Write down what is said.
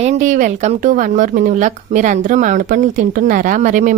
అండి, welcome to one more mini vlog. మీరు అందరూ మామిడి పండ్లు తింటున్నారా? మరి మేము